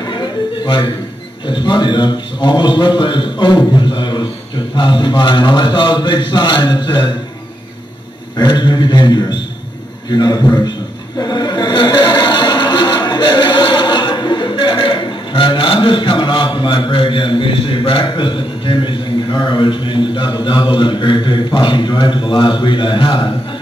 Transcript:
Like, it's funny, that almost looks like it's oak as I was just passing by, and all I saw was a big sign that said, "Bears may be dangerous. Do not approach them." All right, now I'm just coming off of my friggin' BC breakfast at the Timmy's in Kenora, which means a double-double and a great big fucking joint to the last weed I had.